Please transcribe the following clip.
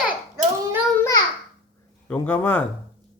용감한. 용감한.